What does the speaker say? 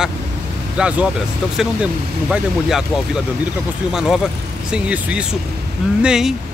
Para as obras. Então você não vai demolir a atual Vila Belmiro para construir uma nova sem isso. Isso nem